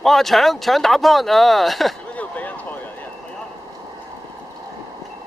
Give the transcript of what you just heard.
哇！搶搶打 point 啊！做咩要比緊賽㗎啲人？